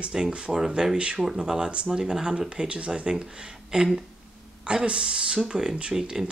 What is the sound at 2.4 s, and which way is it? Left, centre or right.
Speech, right.